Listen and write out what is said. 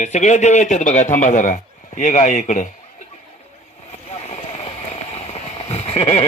सगळे देव येतात बघा, थांबा जरा, ये गाय इकडं.